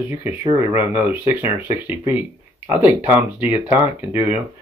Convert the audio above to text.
You can surely run another 660 feet. I think Tom's Dilettante can do